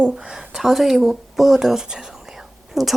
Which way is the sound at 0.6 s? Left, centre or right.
Centre.